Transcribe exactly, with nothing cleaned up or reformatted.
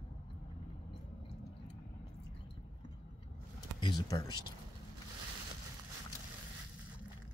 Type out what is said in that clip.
Is a first.